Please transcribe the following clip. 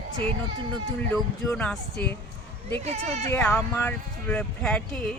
নতুন নতুন লোকজন আসছে। দেখেছো যে আমার ফ্ল্যাটে।